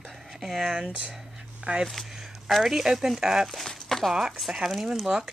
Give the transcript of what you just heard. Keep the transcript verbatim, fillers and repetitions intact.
And I've already opened up the box. I haven't even looked.